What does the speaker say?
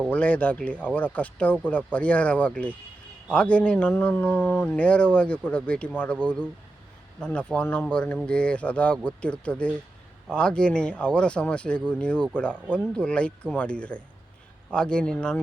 ಒಳ್ಳೆಯದಾಗಲಿ, ಅವರ ಕಷ್ಟವೂ ಕೂಡ ಪರಿಹಾರವಾಗಲಿ. ಹಾಗೆಯೇ ನನ್ನನ್ನು ನೇರವಾಗಿ ಕೂಡ ಭೇಟಿ ಮಾಡಬಹುದು. ನನ್ನ ಫೋನ್ ನಂಬರ್ ನಿಮಗೆ ಸದಾ ಗೊತ್ತಿರ್ತದೆ. ಹಾಗೆಯೇ ಅವರ ಸಮಸ್ಯೆಗೂ ನೀವು ಕೂಡ ಒಂದು ಲೈಕ್ ಮಾಡಿದರೆ, ಹಾಗೆಯೇ.